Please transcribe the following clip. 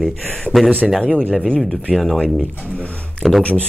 Mais le scénario, il l'avait lu depuis un an et demi. Et donc je me suis